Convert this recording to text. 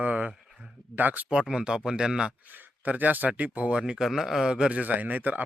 Dark spot म्हणतो आपण त्यांना, तर त्यासाठी फवारणी करणं गरजेचं आहे. नाहीतर.